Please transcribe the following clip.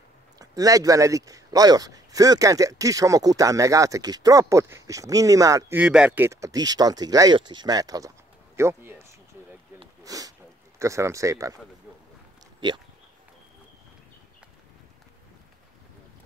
40. Lajos, főkent kis homok után megállt egy kis trappot, és minimál überkét a distancig lejössz, és mehet haza. Jó? Ilyen sincs egy reggeli. Köszönöm szépen. Ja.